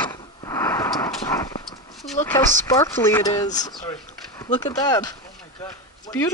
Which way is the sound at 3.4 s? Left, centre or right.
Centre.